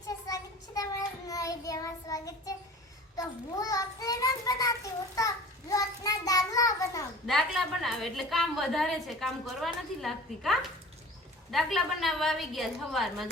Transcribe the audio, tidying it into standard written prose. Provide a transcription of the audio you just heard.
છે, સ્વાગત છે તમારું નવા વિડીયોમાં સ્વાગત છે. તો હું રોટલી નથી બનાવતી, હું તો લોટના ડાગલા બનાવું. ડાકલા બનાવે એટલે કામ વધારે છે, કામ કરવા નથી લાગતી કા? ડાકલા બનાવવા આવી ગયા સવારમાં.